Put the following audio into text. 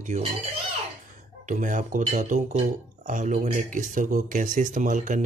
होगी। तो मैं आपको बताता हूँ कि आप लोगों ने इस को कैसे इस्तेमाल करना।